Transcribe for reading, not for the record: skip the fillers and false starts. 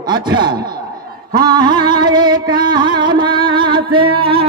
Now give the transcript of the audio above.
अच्छा। हाँ, एक मासे।